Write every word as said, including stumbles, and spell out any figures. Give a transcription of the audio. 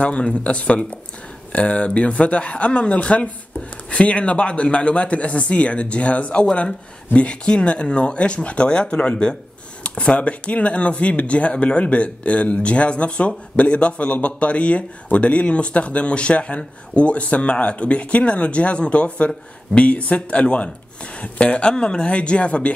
ومن أسفل بينفتح. اما من الخلف في عندنا بعض المعلومات الأساسية عن الجهاز. اولا بيحكي لنا انه إيش محتويات العلبة، فبحكي لنا انه في بالجهاز بالعلبه الجهاز نفسه، بالإضافة للبطاريه ودليل المستخدم والشاحن والسماعات، وبيحكي لنا انه الجهاز متوفر بست ألوان. اما من هاي الجهة فبيحكي.